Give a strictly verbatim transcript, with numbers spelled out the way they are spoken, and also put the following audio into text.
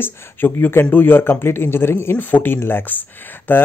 So you can do your complete engineering in fourteen lakhs. The